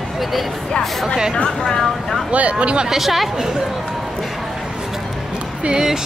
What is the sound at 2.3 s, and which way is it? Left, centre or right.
Speech, right.